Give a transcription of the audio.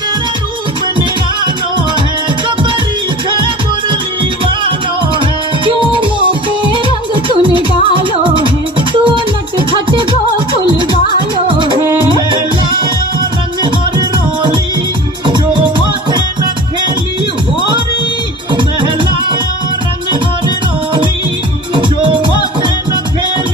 तेरा रूप निरालो है, कबरी है मुरली वालो है। क्यों मोते रंग तूने डालो है, तू नटखट गोकुल वालो है। मैं लायो रंग और रोली, जो मोते न खेली होरी। मैं लायो रंग और रोली, जो मोते न खेली।